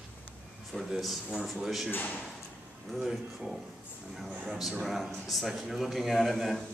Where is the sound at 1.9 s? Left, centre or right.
Left.